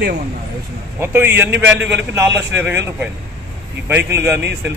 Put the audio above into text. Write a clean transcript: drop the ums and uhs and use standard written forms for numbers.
మొత్తం ఇవన్నీ వాల్యూ కలిపి 4,20,000 రూపాయలు. ఈ బైకులు కానీ సెల్.